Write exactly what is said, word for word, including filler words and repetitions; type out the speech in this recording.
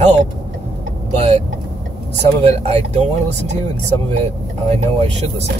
Help, but some of it I don't want to listen to, and some of it I know I should listen.